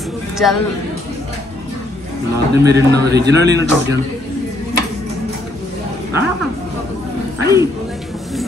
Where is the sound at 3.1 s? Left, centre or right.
Right.